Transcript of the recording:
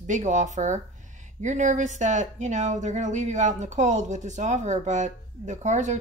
Big offer. You're nervous that, you know, they're going to leave you out in the cold with this offer, but the cards are